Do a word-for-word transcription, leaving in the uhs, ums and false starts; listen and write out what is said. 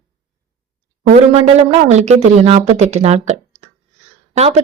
ஒரு மண்டலம்னா உங்களுக்கே தெரியும், நாற்பத்தெட்டு நாட்கள். நாற்பத்தி.